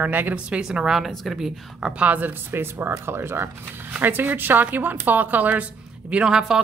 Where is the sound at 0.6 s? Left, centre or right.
Centre.